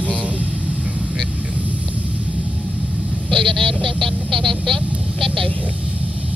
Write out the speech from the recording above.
4280. Wagon Air 7551, standby.